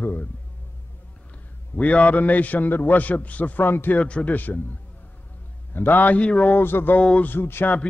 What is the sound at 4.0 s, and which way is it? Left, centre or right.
Speech, left.